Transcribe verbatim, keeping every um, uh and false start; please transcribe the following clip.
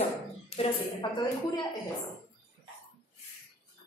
Pero sí, el factor de injuria es eso.